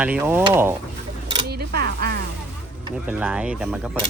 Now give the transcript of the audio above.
มาริโอ มีหรือเปล่าอ้าว ไม่เป็นไร แต่มันก็เปิด